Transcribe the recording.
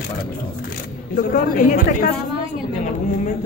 Para nuestro hospital. Doctor, en este caso, en algún momento.